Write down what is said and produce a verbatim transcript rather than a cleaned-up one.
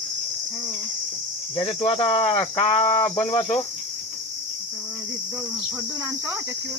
हो. ज्याच्या तू आता का बनवाचो? भरडून आणतो. चक्कीवर.